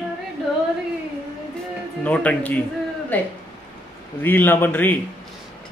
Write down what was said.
नौटंकी। नहीं। रील ना बन रही।